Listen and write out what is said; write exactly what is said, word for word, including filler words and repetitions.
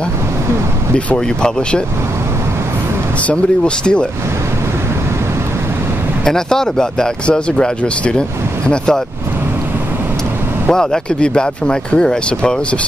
before you publish it, somebody will steal it. And I thought about that because I was a graduate student, and I thought, wow, that could be bad for my career, I suppose, if